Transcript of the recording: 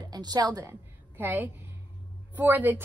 and Sheldon, okay? For the